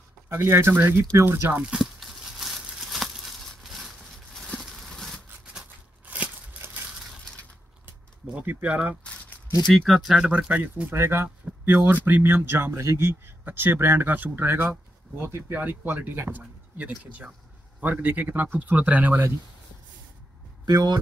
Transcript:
अगली आइटम रहेगी प्योर जाम, बहुत ही प्यारा बुटीक का थ्रेड वर्क का ये सूट रहेगा, प्योर प्रीमियम जाम रहेगी, अच्छे ब्रांड का सूट रहेगा, बहुत ही प्यारी क्वालिटी रहने वाली है। ये देखिए जी आप वर्क देखिए कितना खूबसूरत रहने वाला है जी, प्योर।